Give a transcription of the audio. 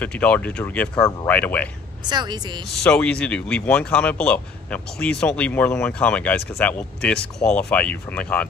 $50 digital gift card right away. So easy. So easy to do. Leave one comment below. Now, please don't leave more than one comment, guys, because that will disqualify you from the contest.